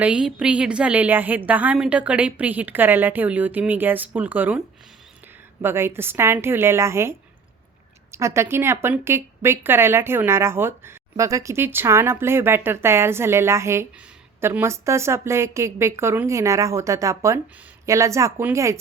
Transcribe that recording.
कढई प्रीहीट झालेली आहे. 10 मिनटं कढई प्रीहीट करायला ठेवली होती मी गॅस फुल करून. बघा, इथं स्टँड ठेवलेला आहे. आता की नाही आपण केक बेक करायला ठेवणार आहोत. बघा, किती छान आपलं हे बॅटर तयार झालेलं आहे. तर मस्त असं आपलं हे केक बेक करून घेणार आहोत. आता आपण याला झाकून घ्यायचं.